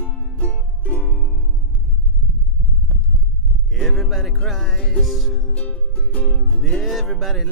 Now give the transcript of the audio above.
Everybody cries and everybody